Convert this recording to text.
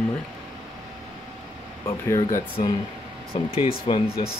Up here we got some case fans, just